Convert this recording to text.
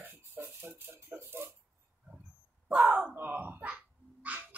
Boom!